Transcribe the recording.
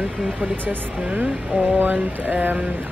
Polizisten und